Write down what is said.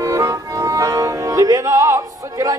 12.